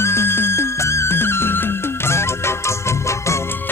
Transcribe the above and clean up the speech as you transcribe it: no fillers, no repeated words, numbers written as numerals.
(no speech)